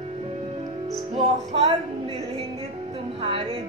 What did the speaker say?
बहुत मिलेंगे तुम्हारे।